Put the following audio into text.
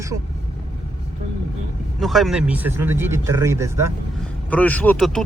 Що? Ну, хай не місяць, ну неділі 3 десь, да? Пройшло, то тут.